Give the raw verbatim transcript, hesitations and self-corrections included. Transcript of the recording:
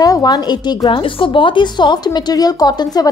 है एक सौ अस्सी ग्राम। इसको बहुत ही soft material cotton से।